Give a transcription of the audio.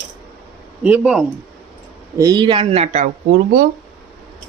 এবং এই রান্নাটাও করব।